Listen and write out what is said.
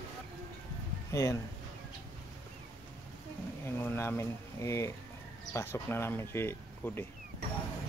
Ayan. Ano namin, pasok na namin si Kudi.